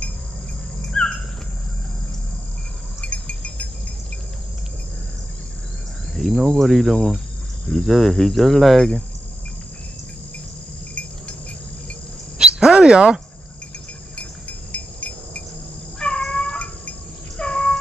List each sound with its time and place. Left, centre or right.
1.0 s dog: centre
3.0 s a sound: left
6.1 s speech: centre
7.7 s speech: centre
12.4 s a sound: centre
14.7 s insect: left
16.3 s cat: left
16.5 s a sound: left
17.4 s cat: left